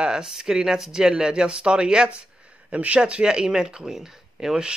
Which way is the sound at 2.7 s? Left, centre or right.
Right.